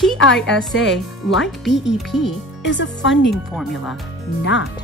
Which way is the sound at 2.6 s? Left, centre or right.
Left.